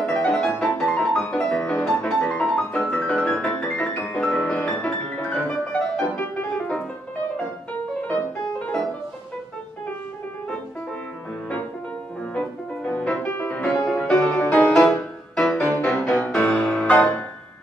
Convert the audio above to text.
(no speech)